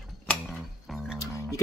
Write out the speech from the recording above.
You